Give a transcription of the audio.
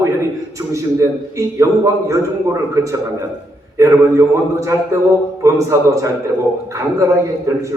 보혈이 중심된 이 영광 여중고를 거쳐가면 여러분 영혼도 잘 되고 범사도 잘 되고 강건하게 될 줄.